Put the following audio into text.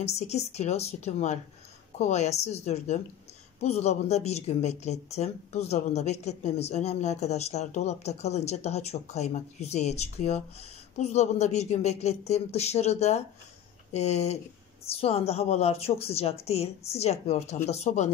8 kilo sütüm var. Kovaya süzdürdüm. Buzdolabında bir gün beklettim. Buzdolabında bekletmemiz önemli arkadaşlar. Dolapta kalınca daha çok kaymak yüzeye çıkıyor. Buzdolabında bir gün beklettim. Dışarıda şu anda havalar çok sıcak değil. Sıcak bir ortamda sobanın